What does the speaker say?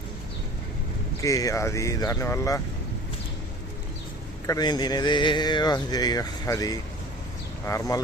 Okay, అది దానివల్ల ఇక్కడ నేను తినేదే అది నార్మల్.